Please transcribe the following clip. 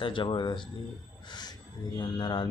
है ज़बरदस्त। देखिए अंदर आदमी।